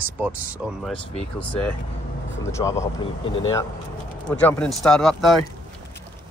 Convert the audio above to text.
Spots on most vehicles there from the driver hopping in and out. We'll jump in and start it up though.